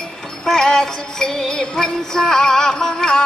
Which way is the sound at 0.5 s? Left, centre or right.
Centre.